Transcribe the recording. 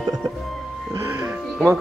Come on.